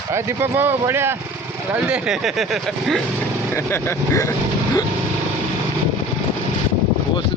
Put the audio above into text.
अरे दीपक भाऊ, बढिया चालते. पोचलो.